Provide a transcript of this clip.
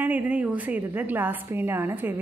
ഞാൻ ഇതിന് യൂസ് ചെയ്തത് ഗ്ലാസ് പെയിന്റ് ആണ്.